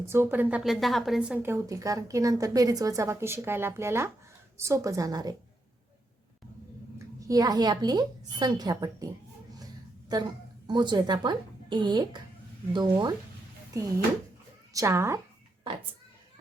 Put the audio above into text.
जोपर्यंत आपल्या 10पर्यंत संख्या होती, कारण की नंतर बेरीज वजाबाकी शिकायला आपल्याला सोपं जाणार आहे. ही आहे आपली संख्यापट्टी. तर मोजूयात आपण. 1, 2, 3, 4, 5.